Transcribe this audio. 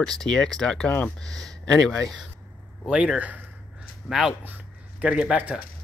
Tx.com. Anyway, later. I'm out. Gotta get back to